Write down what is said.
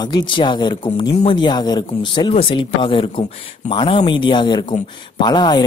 மகிழ்ச்சியாக இருக்கும், நிம்மதியாக இருக்கும், செல்வ செழிப்பாக இருக்கும், மன அமைதியாக இருக்கும். பல ஆயிரம்.